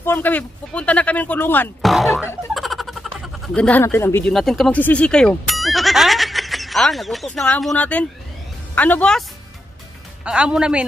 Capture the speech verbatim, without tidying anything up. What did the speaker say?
Form kami, pupunta na kami ng kulungan. Gandahan natin ang video natin, kung magsisisi kayo. Ha? Ah, nagutos ng amo natin. Ano, boss? Ang amo namin.